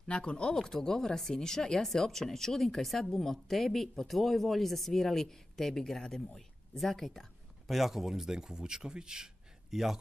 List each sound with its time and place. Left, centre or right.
0.0 s speech: left
0.6 s a woman's voice: centre
7.7 s a man's voice: centre